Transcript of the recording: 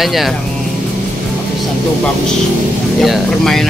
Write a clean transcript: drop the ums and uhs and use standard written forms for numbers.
Yang Pakistan tuh bagus. Ya. Permainan.